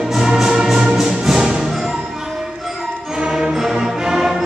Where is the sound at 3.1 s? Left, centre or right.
Centre.